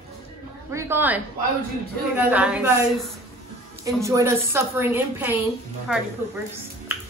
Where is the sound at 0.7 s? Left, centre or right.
Centre.